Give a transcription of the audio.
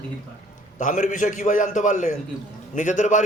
ধামের বিষয় কীভাবে জানতে পারলেন? নিজেদের বাড়ি।